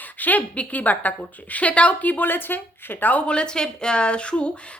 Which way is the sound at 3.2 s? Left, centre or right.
Centre.